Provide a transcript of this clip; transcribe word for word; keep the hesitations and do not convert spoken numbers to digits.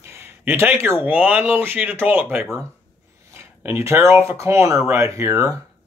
You take your one little sheet of toilet paper and you tear off a corner right here.